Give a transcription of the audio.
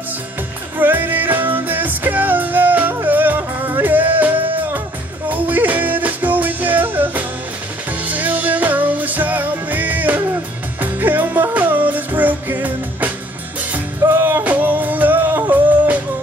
Write it on the skyline, yeah. All we had is going down. Tell them I was happy, and my heart is broken. Oh, no.